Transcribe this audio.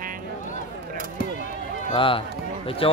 បាទទៅចូល។